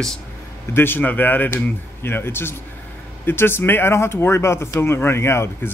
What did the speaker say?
Addition I've added, and you know, it just may, I don't have to worry about the filament running out because